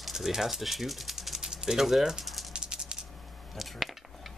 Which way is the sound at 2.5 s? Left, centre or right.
Right.